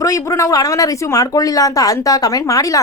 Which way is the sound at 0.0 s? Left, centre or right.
Left.